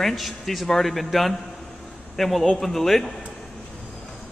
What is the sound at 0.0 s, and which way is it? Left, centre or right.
A man's voice, centre.